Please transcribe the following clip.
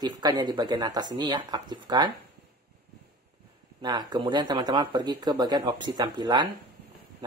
Aktifkan ya di bagian atas ini ya, aktifkan. Nah, kemudian teman-teman pergi ke bagian opsi tampilan.